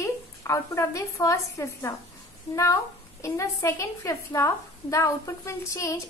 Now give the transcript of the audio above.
Output of the first flip-flop. Now in the second flip-flop, the output will change.